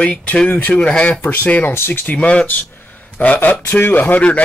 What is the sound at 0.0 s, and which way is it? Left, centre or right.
Speech, left.